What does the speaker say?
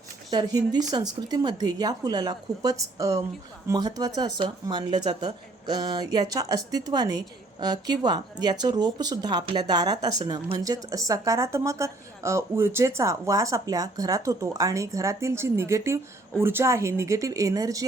तर हिंदी संस्कृतीमध्ये या फुलाला खूपच महत्त्वाचं असं मानलं जातं. याच्या अस्तित्वाने किंवा याचं रोपसुद्धा आपल्या दारात असणं म्हणजेच सकारात्मक ऊर्जेचा वास आपल्या घरात होतो आणि घरातील जी निगेटिव्ह ऊर्जा आहे, निगेटिव्ह एनर्जी.